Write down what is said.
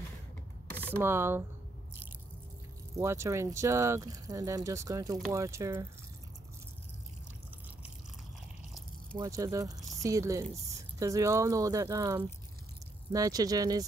Small watering jug, and I'm just going to water the seedlings, because we all know that nitrogen is